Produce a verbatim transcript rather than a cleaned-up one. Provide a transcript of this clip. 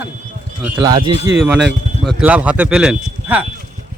তাহলে আজকে কি মানে ক্লাব হাতে পেলেন? হ্যাঁ।